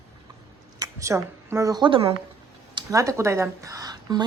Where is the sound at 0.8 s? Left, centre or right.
Centre.